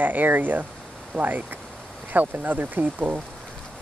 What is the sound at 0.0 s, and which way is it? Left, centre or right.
Speech, right.